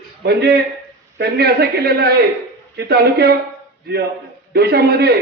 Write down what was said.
म्हणजे त्यांनी असं केलेलं आहे की तालुक्या देशामध्ये.